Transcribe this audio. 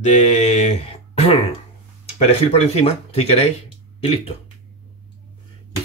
De perejil por encima, si queréis, y listo.